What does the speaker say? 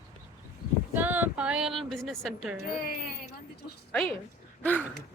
இதான் பாயல் business centre. வந்துட்டோம். ஐ.